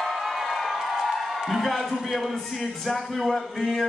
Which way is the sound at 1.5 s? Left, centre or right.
Centre.